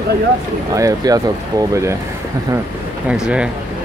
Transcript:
A je piatok po obede. Takže.